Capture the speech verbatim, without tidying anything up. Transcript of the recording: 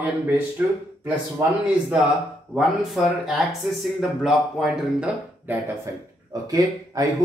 N base two plus one is the one for accessing the block pointer in the data file. Okay, I hope.